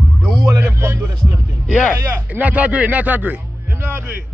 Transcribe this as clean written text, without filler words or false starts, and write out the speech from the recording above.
The whole of them come do the same thing. Yeah. Yeah. Not agree, not agree. Him not agree.